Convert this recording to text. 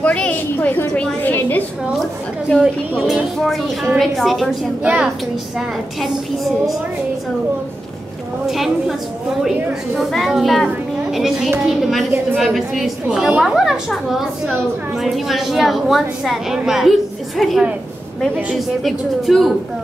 48.33. This So you mean $48.33. 10 pieces. So 10 plus 4 equals So then that means and then 18 minus divided by 3 is 12. Now why would I shot? 12, so minus 14 minus She has 1 cent left. Dude, it's right here. Right. Maybe she gave it to 2.